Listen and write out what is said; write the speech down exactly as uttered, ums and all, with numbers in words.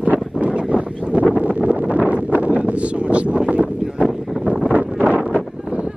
There's so much lighting, you know what I mean?